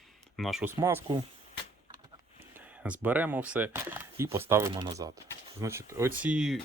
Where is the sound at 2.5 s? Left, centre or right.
Centre.